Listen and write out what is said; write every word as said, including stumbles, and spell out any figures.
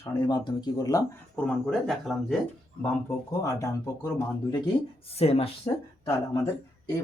সারণীর মাধ্যমে কি করলাম? প্রমাণ করে দেখালাম যে বাম পক্ষ আর ডান পক্ষের মান দুইটা কি সেম আসছে। তাহলে আমাদের এই।